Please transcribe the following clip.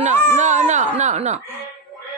No, no, no, no, no.